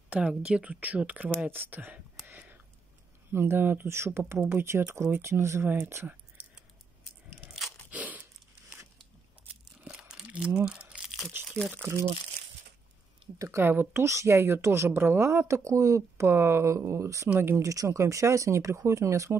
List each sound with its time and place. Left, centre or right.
0.3 s speech: centre
2.2 s a sound: right
3.3 s speech: right
7.9 s crunch: right
9.8 s crumpling: centre
11.1 s crumpling: centre
11.7 s speech: right
13.6 s speech: right
14.0 s a woman's voice: right
17.3 s speech: right
17.6 s a woman's voice: right